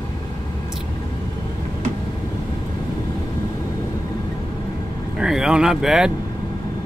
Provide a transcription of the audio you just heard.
There you go, not bad.